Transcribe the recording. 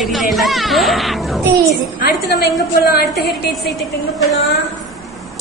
தெரியுது எல்லாத்துக்கும்? தெரியுது. அடுத்து நம்ம எங்க போலாம்? அடுத்த ஹெரிடேஜ் சைட்டுக்கு எங்க போலாம்?